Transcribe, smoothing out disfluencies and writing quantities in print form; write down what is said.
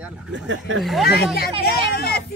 Ay, ya ve,